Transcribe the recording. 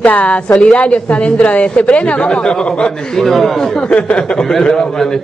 Solidario está dentro de este premio. ¿Cómo? Primer trabajo clandestino. Primer trabajo clandestino.